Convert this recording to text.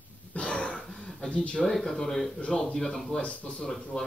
Один человек, который жал в 9 классе 140 килограмм.